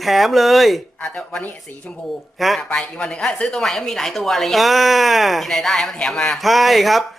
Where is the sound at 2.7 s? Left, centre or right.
Centre.